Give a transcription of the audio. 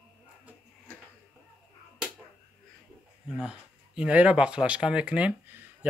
Инаира баклажка мекунем.